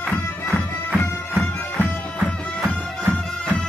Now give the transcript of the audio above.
(no speech)